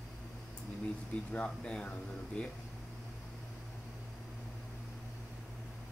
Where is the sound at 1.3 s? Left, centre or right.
Centre.